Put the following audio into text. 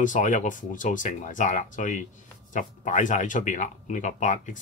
所有個負數乘埋晒啦，所以就擺晒喺出邊啦。咁呢個8 x。